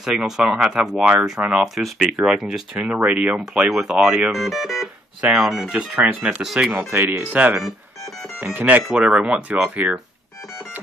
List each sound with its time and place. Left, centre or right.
0.0 s speech: centre
2.7 s speech: centre
6.4 s speech: centre
6.9 s speech: right
7.2 s speech: centre